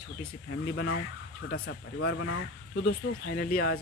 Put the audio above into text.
छोटी सी फैमिली बनाऊं, छोटा सा परिवार बनाऊं। तो दोस्तों फाइनली आज।